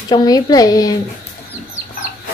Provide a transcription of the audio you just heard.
Trong ít lại.